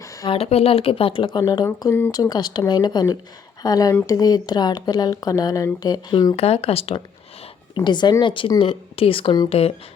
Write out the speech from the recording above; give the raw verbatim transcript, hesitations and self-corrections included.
ఆడపిల్లలకి బట్టలు కొనడం కొంచెం కష్టమైన పని. అలాంటిది ఇద్దరు ఆడపిల్లలకి కొనాలంటే ఇంకా కష్టం. డిజైన్ నచ్చింది తీసుకుంటే.